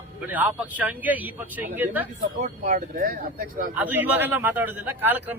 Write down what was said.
ಬಿಡಿ, ಆ ಪಕ್ಷ ಹಂಗೆ, ಈ ಪಕ್ಷ ಹಿಂಗೆ ಅಂತ. ಸಪೋರ್ಟ್ ಮಾಡಿದ್ರೆ ಅಧ್ಯಕ್ಷ. ಅದು ಇವಾಗೆಲ್ಲ ಮಾತಾಡೋದಿಲ್ಲ, ಕಾಲಕ್ರಮ.